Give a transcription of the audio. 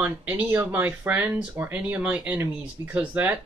On any of my friends or any of my enemies, because that